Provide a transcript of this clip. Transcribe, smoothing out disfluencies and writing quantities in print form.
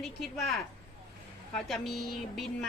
ได้คิดว่า เขาจะมีบินมา